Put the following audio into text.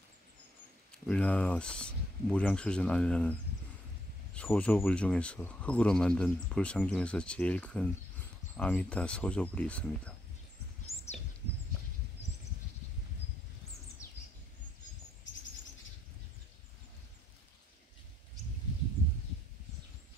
우리나라 무량수전 안에는 소조불 중에서 흙으로 만든 불상 중에서 제일 큰 아미타 소조불이 있습니다.